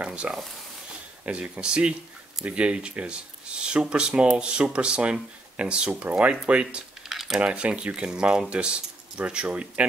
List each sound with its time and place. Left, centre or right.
0.0 s sizzle: right
1.2 s speech: right
7.1 s typing: centre
7.3 s speech: right